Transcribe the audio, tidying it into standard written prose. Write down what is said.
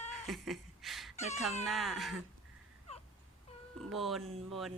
แล้วทำหน้า บ่นบ่น